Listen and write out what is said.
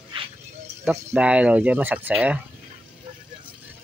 Đất đai rồi cho nó sạch sẽ.